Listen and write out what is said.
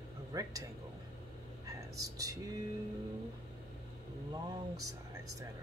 A rectangle has two long sides that are